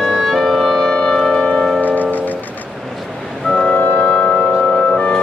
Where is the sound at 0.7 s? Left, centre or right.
Left.